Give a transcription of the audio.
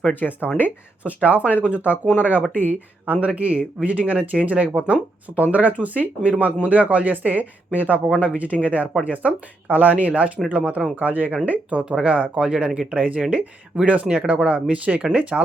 చేస్తామండి. So staff అనేది కొంచెం తక్కువ ఉన్నారు కాబట్టి అందరికీ విజిటింగ్ అనేది చేయించలేకపోతున్నాం. సో తొందరగా చూసి మీరు మాకు ముందుగా కాల్ చేస్తే మీకు తప్పకుండా విజిటింగ్ అయితే ఏర్పాటు చేస్తాం. అలా అని లాస్ట్ మినిట్లో మాత్రం కాల్ చేయకండి. సో త్వరగా కాల్ చేయడానికి ట్రై చేయండి. వీడియోస్ని ఎక్కడ కూడా మిస్ చేయకండి. చాలా.